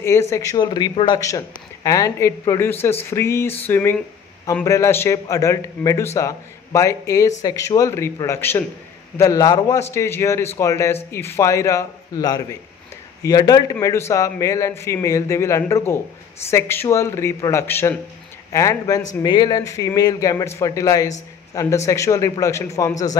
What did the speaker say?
Asexual reproduction, and it produces free swimming umbrella shaped adult medusa by asexual reproduction. The larva stage here is called as Ephyra larvae. The adult medusa, male and female, they will undergo sexual reproduction, and when male and female gametes fertilize under sexual reproduction forms a